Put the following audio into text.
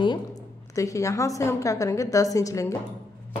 देखिए यहाँ से हम क्या करेंगे, 10 इंच लेंगे।